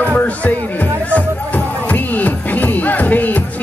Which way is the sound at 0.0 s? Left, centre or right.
Left.